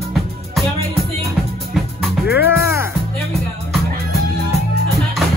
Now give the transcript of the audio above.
Y'all ready to sing? Yeah! There we go. I heard some of y'all.